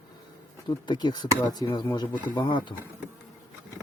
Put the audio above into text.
Тут таких ситуацій у нас може бути багато.